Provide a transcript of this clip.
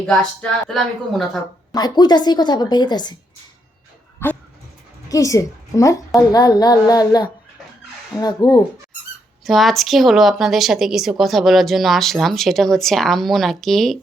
গাছটা তাহলে আমি কমু না থাক। মা কইতাছে এই কথা, আবার বেরিয়েছে। কি হইছে তোমার? আল্লাহ আল্লাহ আল্লাহ আল্লাহ আল্লাহ গো। তো আজকে হলো আপনাদের সাথে কিছু কথা বলার জন্য আসলাম। সেটা হচ্ছে আম্মু নাকি